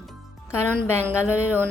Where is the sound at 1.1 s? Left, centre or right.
Centre.